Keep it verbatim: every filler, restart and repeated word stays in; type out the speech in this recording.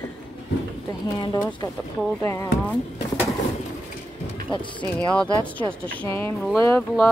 The handle's got the pull down. Let's see. Oh, that's just a shame. Live, love.